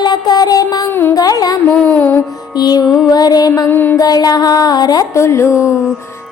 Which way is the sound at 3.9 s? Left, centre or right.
Left.